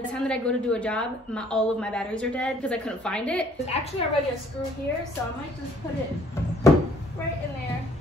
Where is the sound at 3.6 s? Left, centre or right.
Left.